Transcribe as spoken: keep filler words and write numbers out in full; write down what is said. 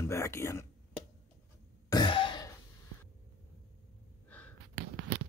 Back in.